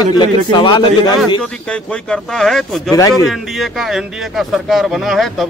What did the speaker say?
लेकिन सवाल है विधायक जी, यदि कोई करता है तो जब जब एनडीए का सरकार बना है तब।